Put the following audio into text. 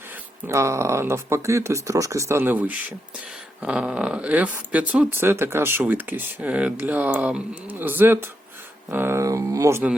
А навпаки, тобто трошки стане вище. F500 — це така швидкість. Для Z можна.